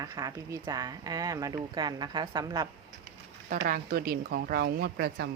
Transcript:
นะคะพี่ๆจ๋ามาดูกันนะคะสำหรับ ตารางตัวเด่นของเรางวดประจำ